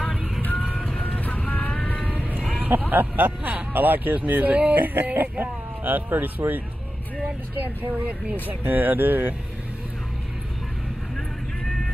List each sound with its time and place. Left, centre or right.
1.0 s music: left
2.0 s vehicle: left
2.6 s speech: right
8.5 s speech: right